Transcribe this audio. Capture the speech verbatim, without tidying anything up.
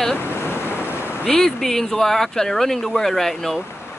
These beings who are actually running the world right now.